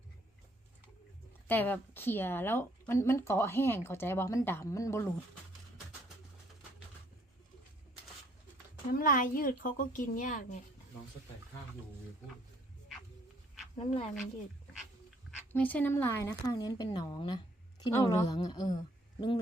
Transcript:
แต่แบบเขี่ยแล้วมันเกาะแห้งเข้าใจบ่มันดำมันบ่หลุด น้ำลายยืดเขาก็กินยากเนี่ย น้องสแต็กข้าวอยู่อย่าพูด น้ำลายมันยืด ไม่ใช่น้ำลายนะข้างนี้มันเป็นหนองนะที่ เอาเหรอ เหลืองๆอ่ะเออเห